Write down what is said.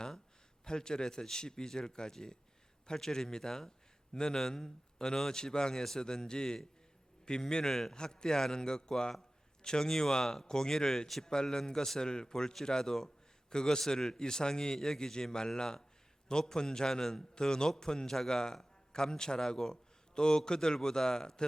8절에서 12절까지. 8절입니다. 너는 어느 지방에서든지 빈민을 학대하는 것과 정의와 공의를 짓밟는 것을 볼지라도 그것을 이상히 여기지 말라. 높은 자는 더 높은 자가 감찰하고 또 그들보다 더